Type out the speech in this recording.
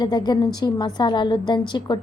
దగ్గర నుంచి మసాలాలు దంచి.